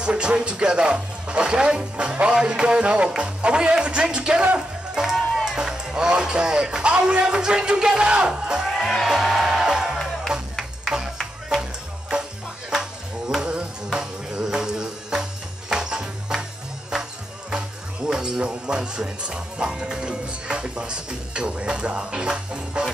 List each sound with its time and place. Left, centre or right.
0.0 s speech: centre
9.0 s music: centre
13.9 s music: centre
17.5 s music: centre
18.4 s speech: centre